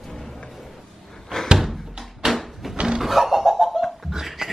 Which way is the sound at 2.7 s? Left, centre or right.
Right.